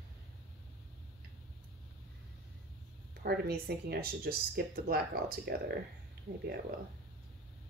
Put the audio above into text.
Part of me is thinking I should just skip the black altogether. Maybe I will.